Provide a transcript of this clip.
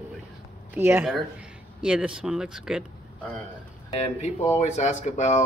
Yeah. Better? Yeah, this one looks good. All right. And people always ask about